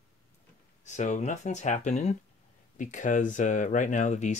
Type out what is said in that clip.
So nothing's happening because right now the V.